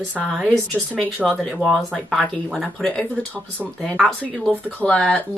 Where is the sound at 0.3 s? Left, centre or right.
Centre.